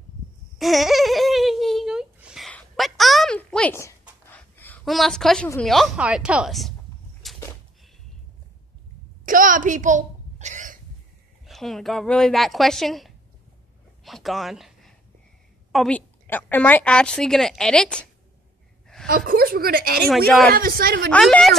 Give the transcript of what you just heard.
But, wait. One last question from y'all. All right, tell us. Come on, people. Oh my god, really that question? Oh my god. Am I actually gonna edit? Of course we're gonna edit. We don't have a site of a nuclear.